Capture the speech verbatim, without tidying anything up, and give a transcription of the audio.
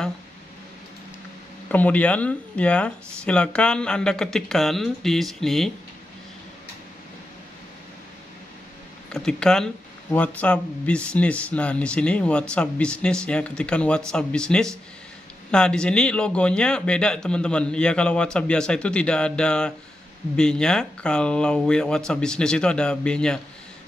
Kemudian ya, silakan Anda ketikkan di sini. Ketikkan WhatsApp Business. Nah, di sini WhatsApp Business ya, ketikkan WhatsApp Business. Nah, di sini logonya beda teman-teman. Ya, kalau WhatsApp biasa itu tidak ada B-nya, kalau WhatsApp Business itu ada B-nya.